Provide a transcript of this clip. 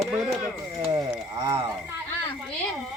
มือด้วยเอออ้าว อ่ะวิน